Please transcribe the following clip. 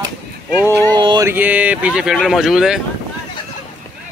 और ये पीछे फील्डर मौजूद है।